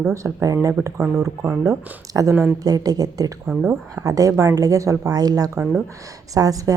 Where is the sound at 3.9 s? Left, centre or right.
Right.